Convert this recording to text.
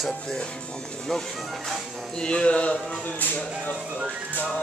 Up there if you want to look for 'em. Yeah, I don't think we got enough though.